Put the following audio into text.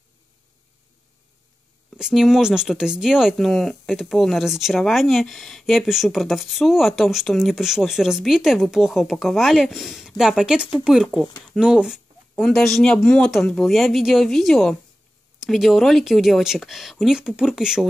С ним можно что-то сделать, но это полное разочарование. Я пишу продавцу о том, что мне пришло все разбитое, вы плохо упаковали. Да, пакет в пупырку, но он даже не обмотан был. Я видела видеоролики у девочек, у них в пупырку еще.